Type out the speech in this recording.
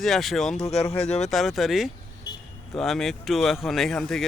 যে আসে অন্ধকার হয়ে যাবে তাড়াতাড়ি, তো আমি একটু এখন এখান থেকে।